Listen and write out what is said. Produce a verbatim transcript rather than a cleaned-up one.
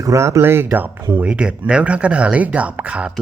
ครับเลขดับหวยเด็ดแนวทางการหาเลขดับคัด